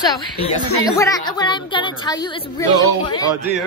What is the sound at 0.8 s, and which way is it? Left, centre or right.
A woman's voice, centre.